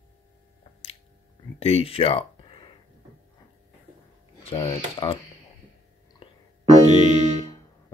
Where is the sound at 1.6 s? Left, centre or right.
Left.